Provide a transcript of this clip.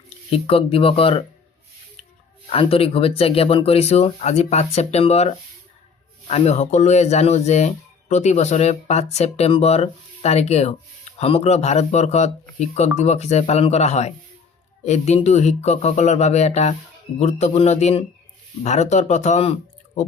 শিক্ষক দিৱসৰ আন্তৰিক শুভেচ্ছা জ্ঞাপন কৰিছোঁ। আজি 5 ছেপ্টেম্বৰ। আমি সকলোৱে জানো যে প্ৰতি বছৰে 5 ছেপ্টেম্বৰ তাৰিখে সমগ্ৰ ভাৰতবৰ্ষত শিক্ষক দিৱস হিচাপে পালন কৰা হয়। এই দিনটো শিক্ষকসকলৰ বাবে এটা গুৰুত্বপূৰ্ণ দিন। ভাৰতৰ প্ৰথম।